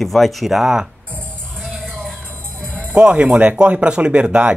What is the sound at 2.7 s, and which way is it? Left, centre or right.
Music, right.